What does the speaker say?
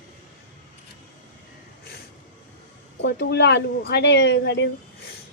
কতগুলো আলু ওখানে এখানে।